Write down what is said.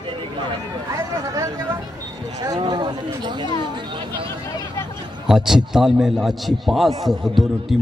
अच्छी तालमेल, अच्छी पास दोनों टीम।